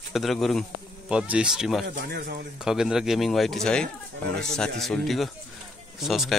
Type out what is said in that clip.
Khagendra Gurung PUBG streamer Khagendra gaming YT छ है हाम्रो साथी सोल्टीको, सब्सक्राइब।